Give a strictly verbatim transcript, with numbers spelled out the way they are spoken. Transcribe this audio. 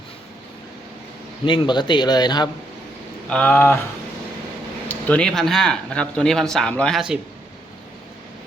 นิ่งปกติเลยนะครับ อ่า ตัวนี้พันห้านะครับ ตัวนี้พันสามร้อยห้าสิบ